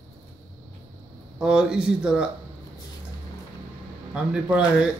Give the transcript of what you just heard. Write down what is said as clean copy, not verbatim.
और इसी तरह हमने पढ़ा है।